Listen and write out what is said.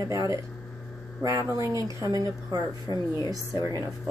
about it raveling and coming apart from use. So we're going to